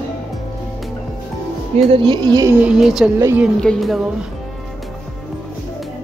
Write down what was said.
ये इधर ये चल रहा है, ये इनका ये लगा हुआ है।